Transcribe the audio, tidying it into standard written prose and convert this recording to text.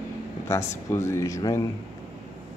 Nou ta sipoze jwenn.